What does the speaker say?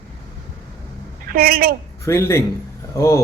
Fielding. Fielding. Oh.